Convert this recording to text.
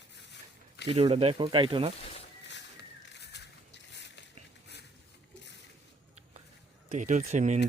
ভিডিওটা দেখো, কাইটো না। তো এটা হচ্ছে মেন।